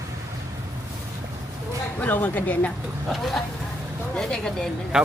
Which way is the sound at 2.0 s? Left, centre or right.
Left.